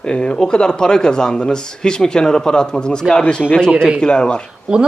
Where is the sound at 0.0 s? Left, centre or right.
Centre.